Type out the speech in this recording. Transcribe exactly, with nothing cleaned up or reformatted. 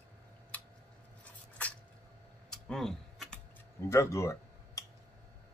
Mmm. That's good.